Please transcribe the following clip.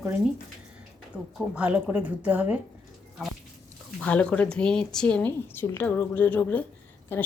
করে নিই। তো খুব ভালো করে ধুতে হবে। খুব ভালো করে ধুয়ে নিচ্ছি আমি চুলটা রগড়ে রগড়ে, কেন।